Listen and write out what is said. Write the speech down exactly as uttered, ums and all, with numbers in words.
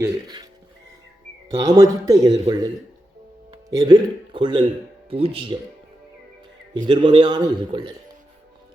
தாமதித்த எதிர்கொள்ளல், எதிர்கொள்ளல் பூஜ்ஜியம், எதிர்மறையான எதிர்கொள்ளல்.